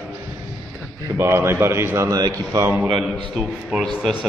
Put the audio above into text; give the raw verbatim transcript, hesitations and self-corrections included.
Chyba najbardziej znana ekipa muralistów w Polsce.